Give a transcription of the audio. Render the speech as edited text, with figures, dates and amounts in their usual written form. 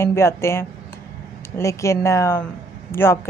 भी आते हैं, लेकिन जो आपके।